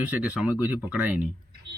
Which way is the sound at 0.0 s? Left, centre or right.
Centre.